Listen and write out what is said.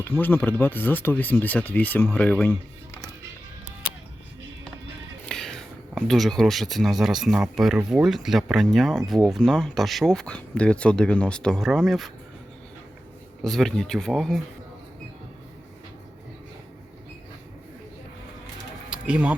Можна придбати за 188 гривень. Дуже хороша ціна зараз на Перволь для прання вовна та шовк 990 грамів. Зверніть увагу. І, мабуть,